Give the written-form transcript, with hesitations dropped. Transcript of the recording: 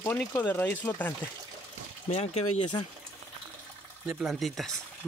Hidropónico de raíz flotante. Vean qué belleza de plantitas.